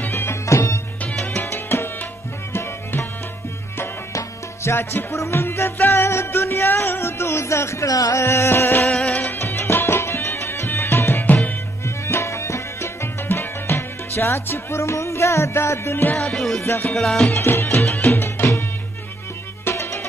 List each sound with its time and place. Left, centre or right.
0.0 s music: left
1.3 s music: left
4.6 s music: left
5.1 s music: left
7.8 s music: left
8.2 s music: left
8.8 s music: centre
9.4 s music: left
16.2 s music: centre
16.6 s music: left
16.9 s music: centre
17.3 s music: left
19.7 s music: left